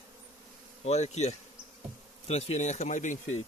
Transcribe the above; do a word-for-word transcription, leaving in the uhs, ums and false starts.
Olha aqui, ó. Transferência mais bem feita.